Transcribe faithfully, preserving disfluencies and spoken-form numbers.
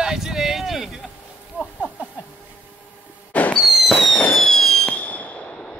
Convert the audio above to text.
G.